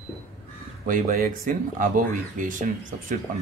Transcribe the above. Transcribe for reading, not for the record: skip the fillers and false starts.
Y by x in above equation substitute.